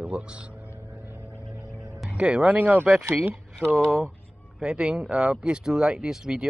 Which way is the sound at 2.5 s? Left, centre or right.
Right.